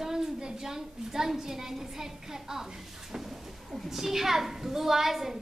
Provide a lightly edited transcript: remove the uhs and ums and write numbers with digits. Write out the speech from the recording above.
Thrown in the dungeon and his head cut off. Did she have blue eyes and